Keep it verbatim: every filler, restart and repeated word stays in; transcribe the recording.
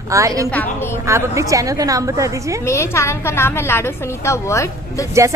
और इनकी आप अपने चैनल का नाम बता दीजिए। मेरे चैनल का नाम है लाडो सुनीता वर्ल्ड। तो जैसा।